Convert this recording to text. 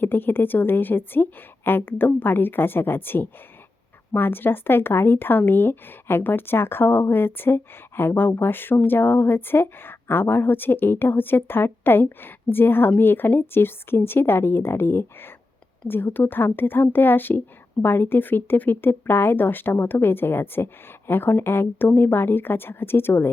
খেতে খেতে চলে এসেছি একদম বাড়ির কাছাকাছি। মাঝ রাস্তায় গাড়ি থামিয়ে একবার চা খাওয়া হয়েছে, একবার ওয়াশরুম যাওয়া হয়েছে, আবার হচ্ছে এইটা হচ্ছে থার্ড টাইম যে আমি এখানে চিপস কিনছি দাঁড়িয়ে দাঁড়িয়ে। যেহেতু থামতে থামতে আসি, বাড়িতে ফিরতে ফিরতে প্রায় 10টা মতো বেজে গেছে। এখন একদমই বাড়ির কাছাকাছি চলে।